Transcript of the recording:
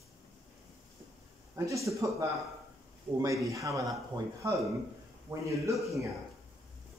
And just to put that, or maybe hammer that point home, when you're looking at